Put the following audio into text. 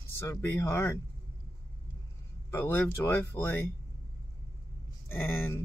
So be hard, but live joyfully and